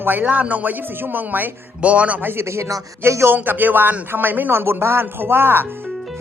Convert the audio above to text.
ไว้ล่ามน้องไว้24 ชั่วโมงไหมบอเนาะไผสิไปเฮ็ดเนาะยายโยงกับยายวันทำไมไม่นอนบนบ้าน เพราะว่า